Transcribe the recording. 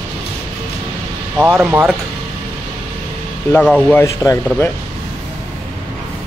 Are mark लगा हुआ है इस ट्रैक्टर पे।